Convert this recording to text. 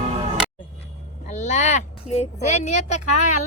আল্লাহ যে নিয়তে খায়।